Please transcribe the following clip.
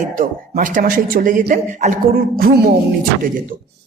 তো মাস্টারমশাই চলে যেতেন আর করুর ঘুমও অমনি ছুটে যেত।